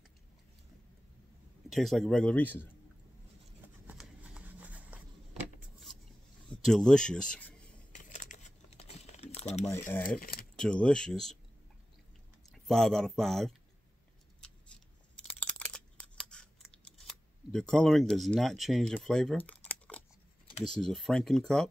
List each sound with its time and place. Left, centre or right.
1.7 s speech: centre
3.8 s a sound: centre
6.5 s speech: centre
7.9 s crumpling: left
9.8 s speech: centre
10.1 s speech: left
10.5 s speech: centre
12.4 s speech: centre
15.3 s a sound: centre
16.3 s scissors: centre
20.7 s speech: centre